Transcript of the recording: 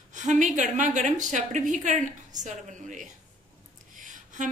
हमें गर्मा गर्म सब्र भी करना सर्व।